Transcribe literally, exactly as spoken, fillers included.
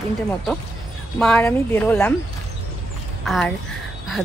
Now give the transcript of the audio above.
তিনটে মতো। মা আর আমি বেরোলাম। আর।